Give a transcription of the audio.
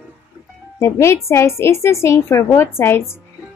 The blade size is the same for both sides.